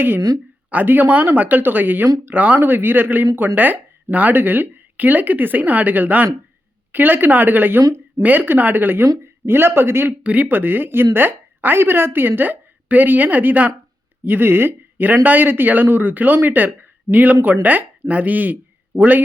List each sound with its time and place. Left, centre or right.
0.7 s speech: right
2.6 s speech: right
10.2 s a woman's voice: right